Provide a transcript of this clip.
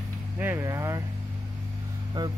There we are. Our